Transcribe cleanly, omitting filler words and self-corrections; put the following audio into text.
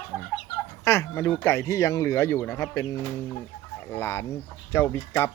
อ่ะมาดูไก่ที่ยังเหลืออยู่นะครับ เป็น หลานเจ้าบิ๊กกัป